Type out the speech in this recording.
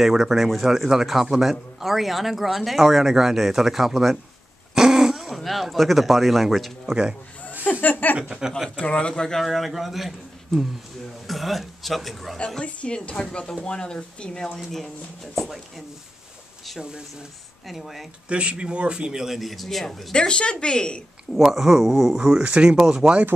Whatever her name was. Is that a compliment? Ariana Grande? Ariana Grande. Is that a compliment? I don't know. Look at the body language. Okay. Don't I look like Ariana Grande? Something Grande. At least he didn't talk about the one other female Indian that's like in show business. Anyway. There should be more female Indians in show business. There should be. What? Who? Sitting Bull's wife?